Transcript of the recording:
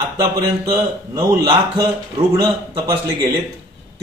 आतापर्यंत 9 लाख रुग्ण तपासले गेलेत.